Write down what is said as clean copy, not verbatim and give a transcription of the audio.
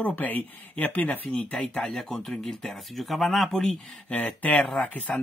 Europei è appena finita Italia contro Inghilterra. Si giocava a Napoli, terra che sta